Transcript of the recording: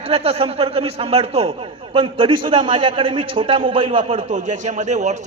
महाराष्ट्राचा संपर्क मी सांभाळतो, पण तरी सुद्धा माझ्याकडे मी छोटा मोबाईल वापरतो, ज्याच्यामध्ये व्हॉट्सअप.